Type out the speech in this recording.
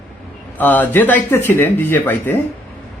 যে দায়িত্বে ছিলেন ডিজিএফআইতে।